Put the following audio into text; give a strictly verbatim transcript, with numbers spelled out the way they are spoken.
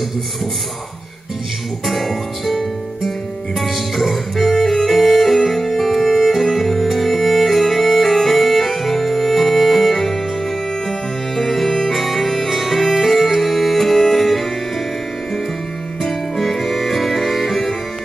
De fanfare qui joue aux portes des music-halls.